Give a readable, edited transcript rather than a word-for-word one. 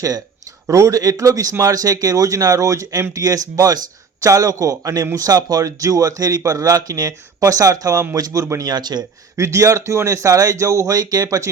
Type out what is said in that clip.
છે. રોડ એટલો બિસ્માર છે કે રોજના રોજ એમટીએસ બસ ચાલકો અને મુસાફર જીવ હથેળી પર રાખીને પસાર થવા મજબૂર બન્યા છે. વિદ્યાર્થીઓને શાળાએ જવું હોય કે પછી